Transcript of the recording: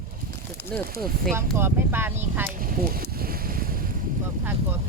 สุดเลิศ perfect ความกรอบไม่ปรานีใคร พูด กรอบค่ะกรอบ